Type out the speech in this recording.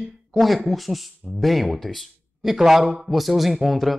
com recursos bem úteis. E claro, você os encontra